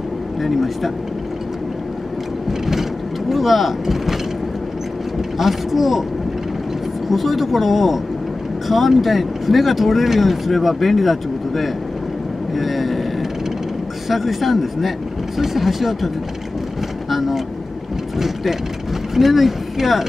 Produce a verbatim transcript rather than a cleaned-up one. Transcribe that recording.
なりました。ところがあそこ細いところを川みたいに船が通れるようにすれば便利だということで、えー、掘削したんですね。そして橋を建てて、あの作って、船の行き来が。